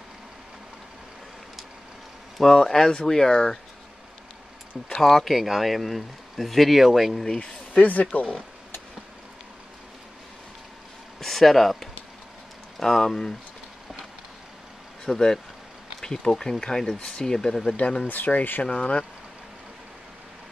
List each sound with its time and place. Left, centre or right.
2.3 s speech: centre
4.9 s speech: centre
7.3 s speech: left
11.1 s speech: centre
15.0 s speech: centre
17.7 s speech: left
18.6 s speech: left